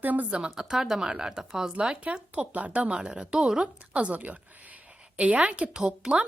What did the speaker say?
Baktığımız zaman atar damarlarda fazlayken toplar damarlara doğru azalıyor. Eğer ki toplam